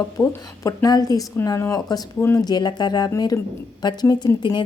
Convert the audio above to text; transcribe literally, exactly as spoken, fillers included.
Cup పుట్నాలు తీసుకున్నాను, ఒక స్పూను జీలకర్ర. మీరు పచ్చిమిర్చిని తినే.